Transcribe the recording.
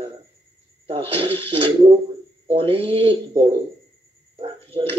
তাহার চেয়েও অনেক বড়।